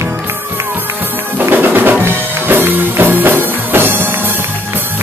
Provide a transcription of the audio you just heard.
(no speech)